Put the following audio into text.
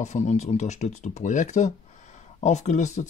Von uns unterstützte Projekte aufgelistet.